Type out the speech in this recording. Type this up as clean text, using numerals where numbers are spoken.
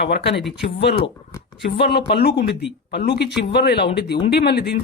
Work అనేది చివర్లో పళ్ళుకు ఉండిద్ది, పళ్ళుకి చివర్లో ఇలా ఉండిద్ది. ఉండి మళ్ళీ దీని.